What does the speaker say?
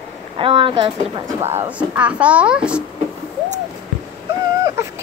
I don't want to go to the principal's office.